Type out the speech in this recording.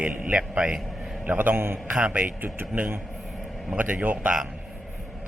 หรือ rack ไป เราก็ต้องข้ามไปจุดจุดหนึ่ง มันก็จะโยกตาม